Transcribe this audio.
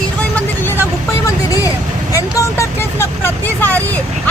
20 మందిని లేదా 30 మందిని ఎన్కౌంటర్ చేసిన ప్రతిసారి.